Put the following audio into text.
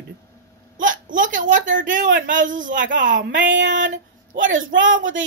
Look at what they're doing. Moses is like, oh man, what is wrong with these